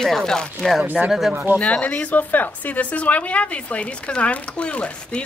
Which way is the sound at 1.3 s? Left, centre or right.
Right.